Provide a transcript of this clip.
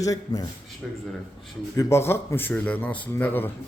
Mi? Pişmek üzere. Şimdi Bir bakak mı şöyle nasıl ne kadar?